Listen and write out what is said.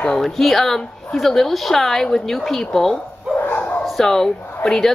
Going. He's a little shy with new people, so, but he does.